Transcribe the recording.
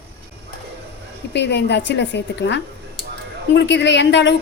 இப்போ இதை இந்த அச்சில் சேர்த்துக்கலாம். உங்களுக்கு இதில் எந்த அளவு